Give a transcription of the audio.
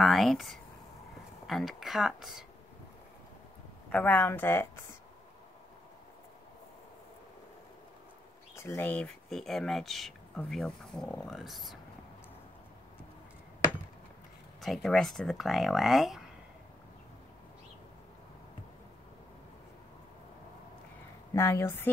And cut around it to leave the image of your paws. Take the rest of the clay away. Now you'll see